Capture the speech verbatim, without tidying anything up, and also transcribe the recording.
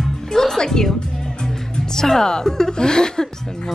He looks like you. Shut up.